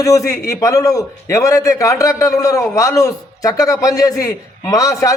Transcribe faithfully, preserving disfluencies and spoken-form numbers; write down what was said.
చూసి ఈ పనులు ఎవరైతే కాంట్రాక్టర్లు ఉన్నారో వాళ్ళు చక్కగా పనిచేసి మా.